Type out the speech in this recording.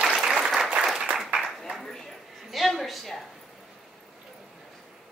Membership? Membership.